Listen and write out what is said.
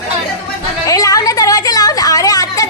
ए, लाव ना दरवाजा, लाव ना. अरे आता.